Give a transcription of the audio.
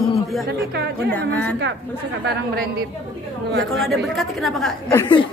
Gitu ya. Tapi Kak Jaya memang suka barang branded. Ya kalau ada berkat kenapa nggak?